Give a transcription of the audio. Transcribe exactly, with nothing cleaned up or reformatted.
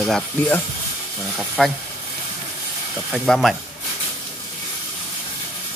Gạt đĩa và cặp phanh, cặp phanh ba mảnh.